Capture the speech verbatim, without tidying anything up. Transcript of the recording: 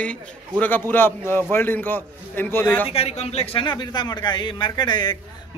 पूरा का पूरा वर्ल्ड इनको इनको देगा। अधिकारी कॉम्प्लेक्स है ना बिरता मोड़ का, ये मार्केट है एक।